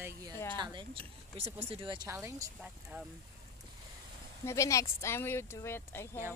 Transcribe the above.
Challenge. We're supposed to do a challenge, but Maybe next time we will do it. Okay. Yeah.